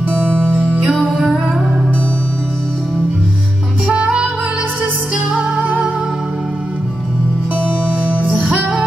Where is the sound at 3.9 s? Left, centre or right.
Centre.